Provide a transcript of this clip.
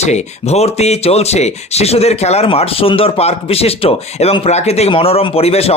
ভর্তি চলছে। শিশুদের খেলার মাঠ, সুন্দর পার্ক বিশিষ্ট এবং প্রাকৃতিক মনোরম পরিবেশে।